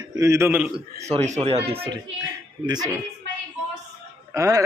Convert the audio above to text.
You don't know. Sorry, sorry, Adi, sorry. This one. This is my boss. Ah.